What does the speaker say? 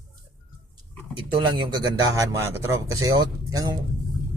Ito lang yung kagandahan, mga katropa, kasi oh, yung